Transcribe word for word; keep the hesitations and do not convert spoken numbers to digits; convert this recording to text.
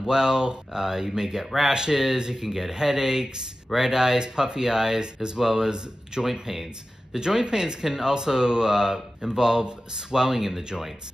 Well. Uh, you may get rashes, you can get headaches, red eyes, puffy eyes, as well as joint pains. The joint pains can also uh, involve swelling in the joints.